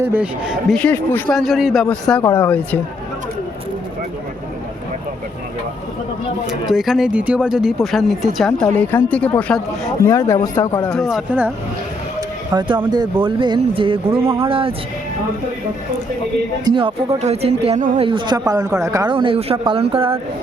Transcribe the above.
বেশ বিশেষ পুষ্পাঞ্জলির ব্যবস্থা করা হয়েছে। তো এখানে দ্বিতীয়বার যদি প্রসাদ নিতে চান তাহলে এখান থেকে প্রসাদ নেওয়ার ব্যবস্থাও করা হয়েছে। আপনারা হয়তো আমাদের বলবেন যে গুরু মহারাজ তিনি অপ্রকট হয়েছেন কেন এই উৎসব পালন করা, কারণ এই উৎসব পালন করার